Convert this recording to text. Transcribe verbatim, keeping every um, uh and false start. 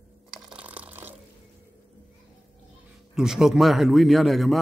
دول شوية مية حلوين يعني يا جماعة.